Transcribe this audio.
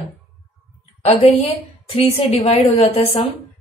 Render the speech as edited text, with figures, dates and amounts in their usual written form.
अगर ये 3 से डिवाइड हो जाता है सम।